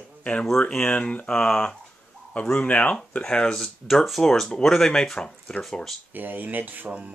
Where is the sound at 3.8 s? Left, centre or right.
Centre.